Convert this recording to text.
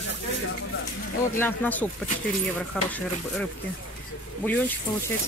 И вот для нас на суп по 4 евро хорошие рыбки. Бульончик получается.